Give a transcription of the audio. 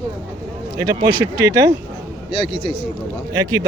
এটা 65, এটা একই চাইছি বাবা। একই।